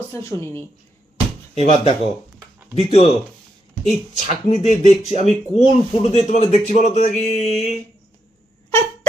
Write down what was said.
Question শুনিনি। এবার দেখো দ্বিতীয়, এই ছাকনি দিয়ে দেখছি আমি কোন ফটো দিয়ে তোমাকে দেখছি বলো তো দেখি।